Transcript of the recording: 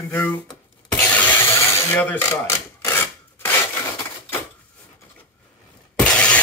Do the other side.